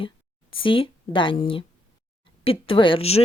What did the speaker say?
Ці дані. Підтверджую.